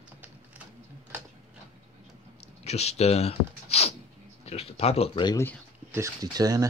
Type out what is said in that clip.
Just a padlock really, disc detainer.